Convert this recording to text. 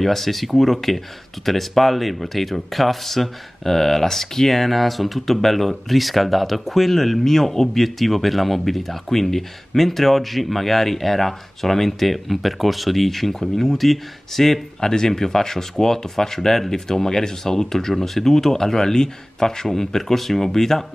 Essere sicuro che tutte le spalle, i rotator cuffs, la schiena, sono tutto bello riscaldato e quello è il mio obiettivo per la mobilità. Quindi, mentre oggi magari era solamente un percorso di 5 minuti, se ad esempio faccio squat o faccio deadlift o magari sono stato tutto il giorno seduto, allora lì faccio un percorso di mobilità.